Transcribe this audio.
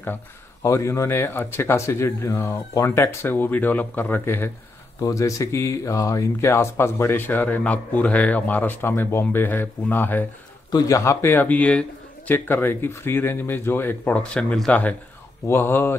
का। और इन्होंने अच्छे खासे जो कॉन्टैक्ट्स है वो भी डेवलप कर रखे हैं। तो जैसे कि इनके आसपास बड़े शहर है, नागपुर है, महाराष्ट्र में बॉम्बे है, पूना है। तो यहाँ पे अभी ये चेक कर रहे हैं कि फ्री रेंज में जो एक प्रोडक्शन मिलता है वह।